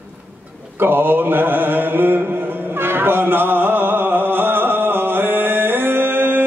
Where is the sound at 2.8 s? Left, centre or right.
Right.